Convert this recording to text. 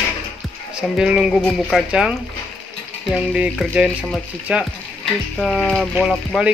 Sambil nunggu bumbu kacang yang dikerjain sama Cica, kita bolak-balik.